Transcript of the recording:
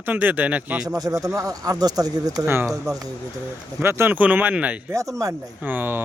বেতন দিয়ে দেয় নাকি? মাসে মাসে বেতন 8-10 তারিখের ভিতরে, 10-12 তারিখের ভিতরে। বেতন কোনো মান নাই? বেতন মান নাই। ও।